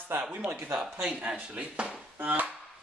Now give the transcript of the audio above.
That. We might give that a paint actually.